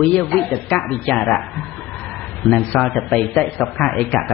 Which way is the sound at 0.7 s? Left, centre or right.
Centre.